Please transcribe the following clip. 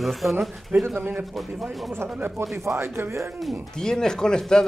Los tonos, pero también Spotify. Vamos a darle a Spotify, qué bien. Tienes conectada.